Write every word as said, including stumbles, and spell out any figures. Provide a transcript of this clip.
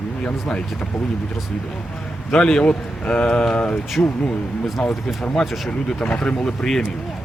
Ну, я не знаю, які там повинні бути розслідування. Далі я от е, чув, ну, ми знали таку інформацію, що люди там отримали премію.